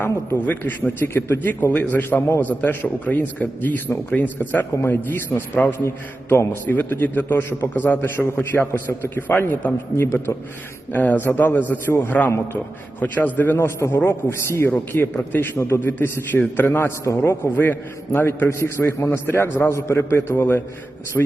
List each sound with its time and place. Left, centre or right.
0.3 s a man's voice: left
2.4 s a man's voice: left
5.6 s a man's voice: left
10.0 s a man's voice: left
10.9 s a man's voice: left
15.1 s a man's voice: left
15.5 s a man's voice: left
21.2 s a man's voice: centre